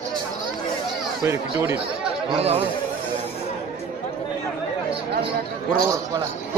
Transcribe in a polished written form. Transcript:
போயிரு, கிட்ட ஓடிடு. ஒரு.